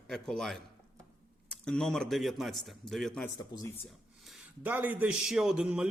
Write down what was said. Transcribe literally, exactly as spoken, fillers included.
Ecoline. Номер дев'ятнадцять, дев'ятнадцята позиція. Далі йде ще один малюнок.